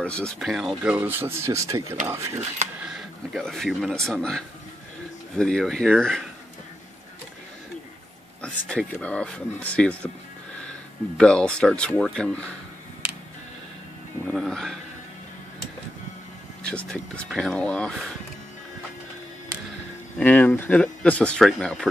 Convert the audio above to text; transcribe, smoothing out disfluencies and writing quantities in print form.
As this panel goes, let's just take it off here. I got a few minutes on the video here. Let's take it off and see if the bell starts working. I'm gonna just take this panel off. And this will straighten out pretty.